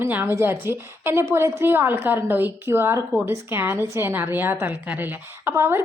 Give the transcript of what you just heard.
ഞാൻ വിചാരിച്ച് എന്നെപ്പോലെ എത്രയോ ആൾക്കാരുണ്ടോ ഈ QR code scan ചെയ്യാൻ അറിയാത്ത ആൾക്കാരല്ലേ. അപ്പോൾ അവർ.